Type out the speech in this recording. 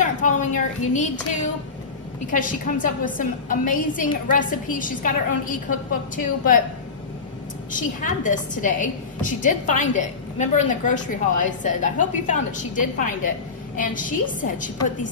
Aren't following her, you need to, because she comes up with some amazing recipes. She's got her own eCookbook too, but she had this today. She did find it. Remember in the grocery haul I said, I hope you found it. She did find it. And she said she put these